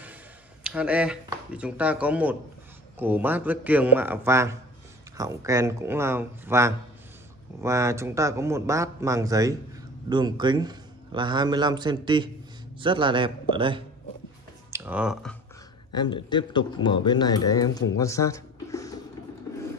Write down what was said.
HE thì chúng ta có một cổ bát với kiềng mạ vàng, họng kèn cũng là vàng. Và chúng ta có một bát màng giấy đường kính là 25 cm, rất là đẹp ở đây. Đó. Em sẽ tiếp tục mở bên này để em cùng quan sát.